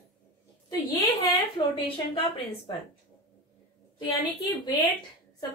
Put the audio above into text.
तो ये है फ्लोटेशन का प्रिंसिपल। तो यानी कि वेट।